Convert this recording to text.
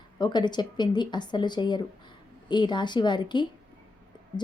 ఒకరు చెప్పింది అస్సలు చెయ్యరు. ఈ రాశి వారికి.